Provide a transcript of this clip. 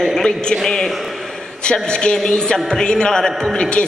Ličine Srpske nisam primila, Republike.